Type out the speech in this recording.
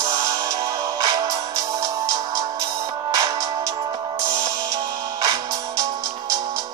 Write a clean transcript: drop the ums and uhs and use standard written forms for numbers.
(no speech)